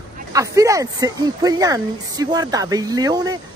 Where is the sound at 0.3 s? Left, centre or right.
Centre.